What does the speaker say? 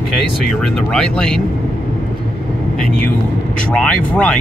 Okay, so you're in the right lane and you drive right.